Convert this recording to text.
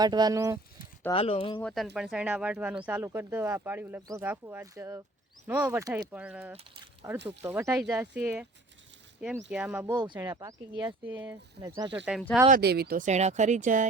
વાઢવાનું. તો હાલો, હું હોતન પણ શેણા વાઢવાનું ચાલુ કરી દઉં. આ પાળ્યું લગભગ આખું આજ ન વઢાય, પણ અડધું તો વઢાઈ જશે, કેમ કે આમાં બહુ શેણા પાકી ગયા છે અને ઝાઝો ટાઈમ જવા દેવી તો શેણા ખરી જાય.